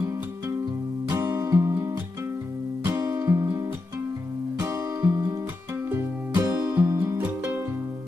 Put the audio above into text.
(no speech)